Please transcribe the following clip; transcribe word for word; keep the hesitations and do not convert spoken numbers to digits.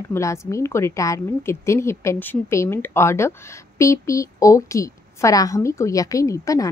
मुलाजमीन को रिटायरमेंट के दिन ही pension payment order P P O की फराहमी को यकीनी बनाना।